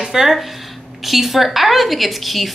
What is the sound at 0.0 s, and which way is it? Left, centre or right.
A woman's voice, centre.